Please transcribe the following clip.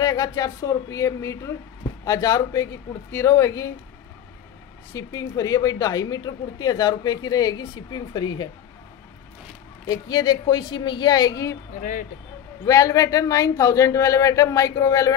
रहेगा 400 रुपये मीटर, 1000 रुपये की कुर्ती रहेगी, शिपिंग फ्री है भाई। 2.5 मीटर कुर्ती 1000 रुपये की रहेगी, शिपिंग फ्री है। एक ये देखो, इसी में ये आएगी रेड वेलवेट है, 9000 वेलवेट है, माइक्रो वेलवेट।